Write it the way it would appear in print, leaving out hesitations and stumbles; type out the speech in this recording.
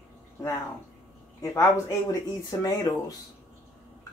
Now, if I was able to eat tomatoes,